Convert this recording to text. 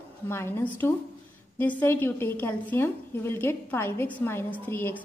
Minus 2. This side you take LCM, you will get 5x minus 3x.